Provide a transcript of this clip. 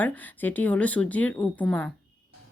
সেটি হলো সুজির উপমা।